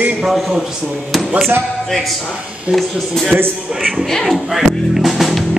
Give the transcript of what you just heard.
Probably come up just a little bit. What's that? Thanks. Thanks just a little bit. Yeah. All right.